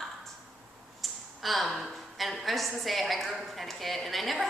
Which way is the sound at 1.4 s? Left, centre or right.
Centre.